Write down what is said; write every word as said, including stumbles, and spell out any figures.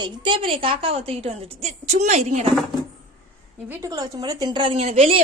இத்தே பெரிய காக்காவை தூக்கிட்டு வந்துட்டு சும்மா இருங்கடா. நீ வீட்டுக்குள்ள வச்சு மட்டும் தின்றாதீங்க, வெளியே.